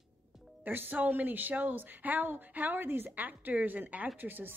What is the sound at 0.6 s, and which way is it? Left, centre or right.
A woman's voice, right.